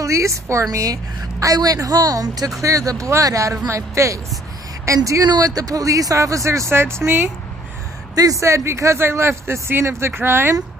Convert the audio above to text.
Police for me, I went home to clear the blood out of my face. And do you know what the police officer said to me? They said because I left the scene of the crime,